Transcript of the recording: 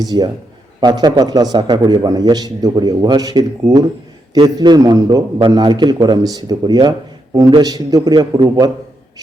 ভিজিয়া পাতলা পাতলা চাকা করিয়া বানাইয়া সিদ্ধ করিয়া উহার সহিত গুড়, তেঁতুলের মণ্ড বা নারকেল করা মিশ্রিত করিয়া পুনরায় সিদ্ধ করিয়া পূর্ববৎ।